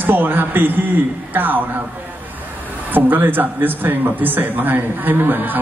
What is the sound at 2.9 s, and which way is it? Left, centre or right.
A man's voice, right.